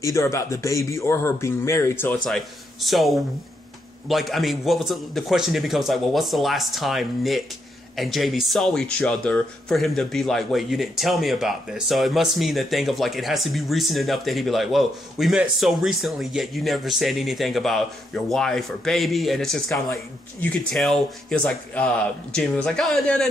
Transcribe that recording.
Either about the baby or her being married. So it's like, so, like, I mean, what was the question then becomes like, well, what's the last time Nick and Jamie saw each other for him to be like, wait, you didn't tell me about this? So it must mean the thing of like, it has to be recent enough that he'd be like, whoa, we met so recently, yet you never said anything about your wife or baby. And it's just kind of like, you could tell he was like, Jamie was like, oh, no.